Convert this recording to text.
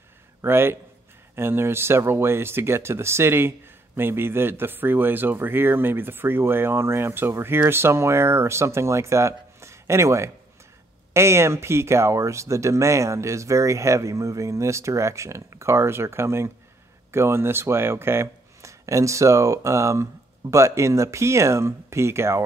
right? And there's several ways to get to the city. Maybe the freeway's over here, maybe the freeway on-ramp's over here somewhere or something like that. Anyway, AM peak hours, the demand is very heavy moving in this direction. Cars are coming, going this way, okay? And so, but in the PM peak hour,